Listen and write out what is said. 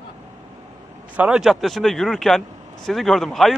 Saray Caddesi'nde yürürken sizi gördüm. Hayır.